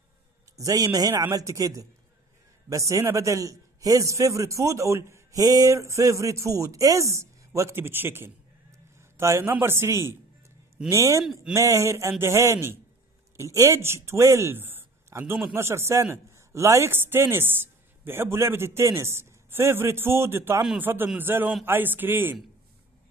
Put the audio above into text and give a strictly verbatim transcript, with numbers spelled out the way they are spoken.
زي ما هنا عملت كده، بس هنا بدل his favorite food أقول her favorite food is واكتب chicken. طيب، number three، name ماهر and هاني. ال age twelve، عندهم اتناشر سنة. Likes tennis، بيحبوا لعبة التنس. Favorite food، الطعام المفضل بالنسبة لهم ice cream.